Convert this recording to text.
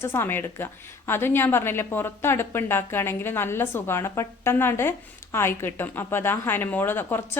സമയം എടുക്കുക. അതും ഞാൻ പറഞ്ഞില്ലേ, പുറത്ത് അടുപ്പ് ഉണ്ടാക്കുകയാണെങ്കിൽ നല്ല സുഖമാണ്, പെട്ടെന്നാണ്ട് ആയി കിട്ടും. അപ്പോൾ അതാ ഹനുമോള് കുറച്ച്.